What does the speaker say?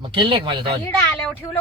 मग केले नाही का माझ्या आणि इडं आल्यावर ठेवलं.